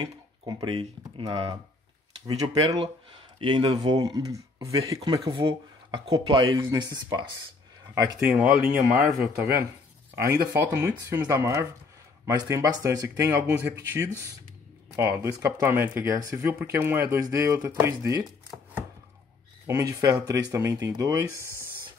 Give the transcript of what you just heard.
Comprei na Videopérola e ainda vou ver como é que eu vou acoplar eles nesse espaço. Aqui tem uma linha Marvel, tá vendo? Ainda faltam muitos filmes da Marvel, mas tem bastante. Aqui tem alguns repetidos. Ó, dois Capitão América Guerra Civil, porque um é 2D e outro é 3D. Homem de Ferro 3 também tem dois.